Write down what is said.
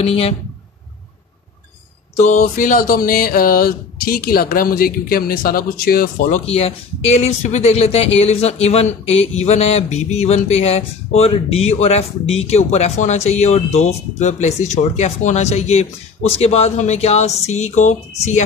नहीं है। तो फ़िलहाल तो हमने ठीक ही लग रहा है मुझे, क्योंकि हमने सारा कुछ फॉलो किया है। ए लीव्स पे भी देख लेते हैं। A leaves even, A even है, बी भी इवन पे है, और डी और एफ, डी के ऊपर एफ होना चाहिए और दो प्लेसेस छोड़ के एफ को होना चाहिए। उसके बाद हमें क्या सी को सी।